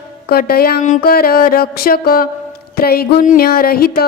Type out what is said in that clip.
कटयांकर रक्षक त्रैगुण्यरहित.